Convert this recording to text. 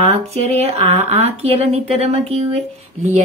අක්ෂරය ආ ආ කියලා නිතරම කිව්වේ.